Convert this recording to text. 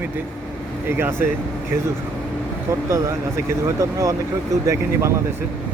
এই গাছে খেজুর, তরতাজা গাছে খেজুর। হয়তো আপনারা অনেক সময় কেউ দেখেনি বাংলাদেশের।